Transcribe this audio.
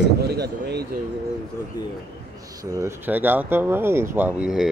Oh, they got the Range Rovers up there. So let's check out the range while we here.